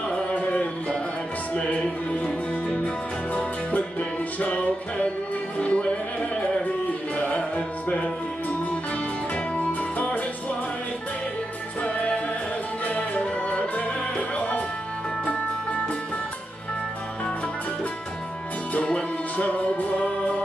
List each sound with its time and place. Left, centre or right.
0.1 s music: left
4.4 s music: left
7.2 s music: left
9.6 s music: left
12.8 s music: left
13.2 s music: left
19.3 s music: left
20.0 s music: left